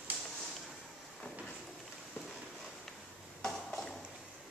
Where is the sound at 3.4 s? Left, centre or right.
Centre.